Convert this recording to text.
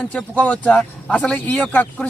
చెప్పుకోవచ్చా? అసలు ఈ యొక్క కృషి.